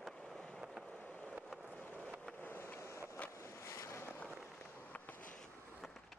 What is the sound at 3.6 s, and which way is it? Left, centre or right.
Boat, left.